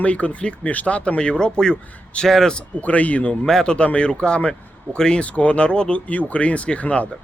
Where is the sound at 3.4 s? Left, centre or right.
Centre.